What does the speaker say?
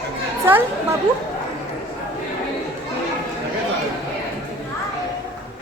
चल बाबू.